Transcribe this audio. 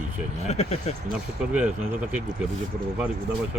się, nie? I na przykład wiesz, no i to takie głupie, ludzie próbowali udawać.